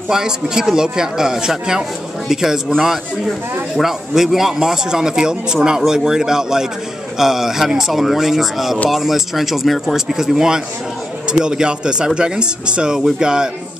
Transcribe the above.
Wise, we keep a low trap count because we want monsters on the field, so we're not really worried about like having Solemn Warnings, Bottomless, Torrentials, Mirror Force, because we want to be able to get off the Cyber Dragons. So we've got